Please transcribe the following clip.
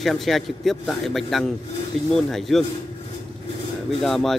Xem xe trực tiếp tại Bạch Đằng, Kinh Môn, Hải Dương. Bây giờ mời.